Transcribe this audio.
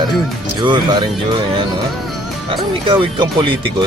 June. June, parang June, yan, no? Parang may kawig kang politiko.